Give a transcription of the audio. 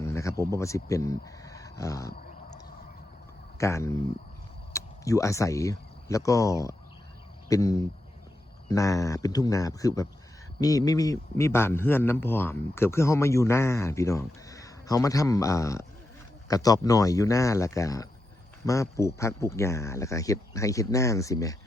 นะครับผม บ่ว่าสิเป็นการอยู่อาศัย แล้วก็เป็นนา เป็นทุ่งนา คือแบบมีบ้านเฮือนนำพร้อม เกือบคือเฮามาอยู่นาพี่น้อง เฮามาทำกระต๊อบน้อยอยู่นา แล้วก็มาปลูกผักปลูกหญ้า แล้วก็เฮ็ดไร่เฮ็ดนาจั่งซี้แหม